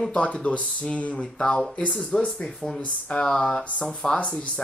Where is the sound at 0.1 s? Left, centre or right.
Left.